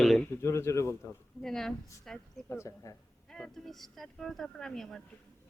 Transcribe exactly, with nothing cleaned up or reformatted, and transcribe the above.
একটু জোরে জোরে বলতে হবে। না, স্টার্ট করবো। আচ্ছা, হ্যাঁ। হ্যাঁ, তুমি স্টার্ট করো, তারপর আমি আমার।